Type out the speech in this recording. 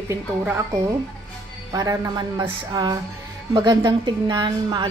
Pintura ako para naman mas magandang tignan.